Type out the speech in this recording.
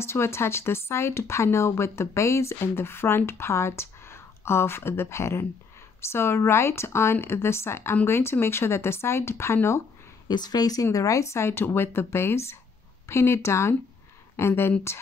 To attach the side panel with the base and the front part of the pattern. So right on the side, I'm going to make sure that the side panel is facing the right side with the base, pin it down, and then